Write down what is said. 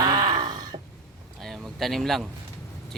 Ayan, magtanim lang.